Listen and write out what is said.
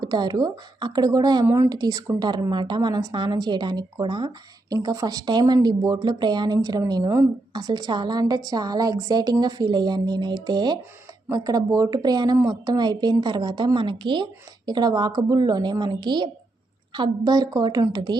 ఆపుతారు. అక్కడ కూడా అమౌంట్ తీసుకుంటారనమాట మనం స్నానం చేయడానికి కూడా. ఇంకా ఫస్ట్ టైం అండి బోట్లో ప్రయాణించడం నేను. అసలు చాలా అంటే చాలా ఎగ్జైటింగ్గా ఫీల్ అయ్యాను నేనైతే. ఇక్కడ బోటు ప్రయాణం మొత్తం అయిపోయిన తర్వాత మనకి ఇక్కడ వాకబుల్లోనే మనకి అక్బర్ కోట ఉంటుంది.